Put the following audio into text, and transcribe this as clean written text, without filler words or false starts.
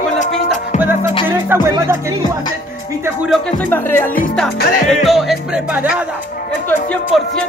Con la pista puedas hacer esa huevada que tú haces. Y te juro que soy más realista. Esto es preparada, esto es 100%